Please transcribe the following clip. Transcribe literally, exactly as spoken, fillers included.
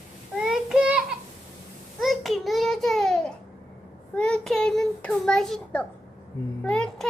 왜 이렇게 왜 이렇게 눌러줘야 돼? 왜 이렇게는 더 맛있어? 음. 왜 이렇게?